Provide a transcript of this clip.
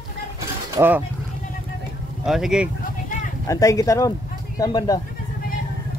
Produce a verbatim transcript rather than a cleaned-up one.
Oh. Oh, sige. Antayin kita ron. Saan banda?